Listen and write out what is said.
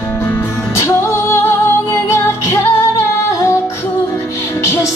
Tolong ingatkan aku.